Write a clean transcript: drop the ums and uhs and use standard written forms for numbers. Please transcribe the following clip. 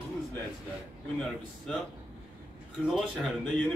İzləyiciləri, bu günləri biz sizə Xırdalan şəhərində yeni